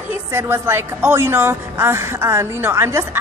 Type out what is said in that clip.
He said was like, oh, I'm just